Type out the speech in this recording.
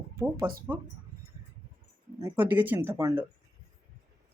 ఉప్పు, పసుపు, కొద్దిగా చింతపండు.